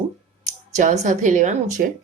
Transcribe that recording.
ચા સાથે લેવાનું છે.